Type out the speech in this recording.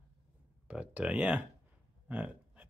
But yeah, I